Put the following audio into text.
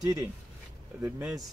Tilling the maize.